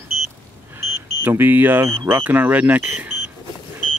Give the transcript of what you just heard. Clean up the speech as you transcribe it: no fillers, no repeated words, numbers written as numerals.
Don't be rocking our redneck.